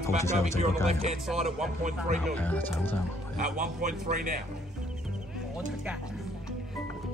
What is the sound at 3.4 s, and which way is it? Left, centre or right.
A man's voice, centre.